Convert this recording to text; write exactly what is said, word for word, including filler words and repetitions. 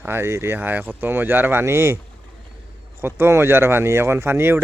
হায় রে হায়, কত মজার পানি, কত মজার পানি। এখন পানি।